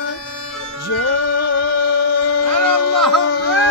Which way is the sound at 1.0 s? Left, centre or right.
Left.